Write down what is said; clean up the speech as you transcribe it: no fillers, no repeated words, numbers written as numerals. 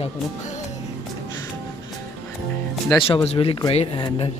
That shop was really great, and